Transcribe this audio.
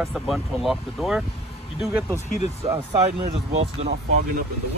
Press the button to unlock the door. You do get those heated side mirrors as well, so they're not fogging up in the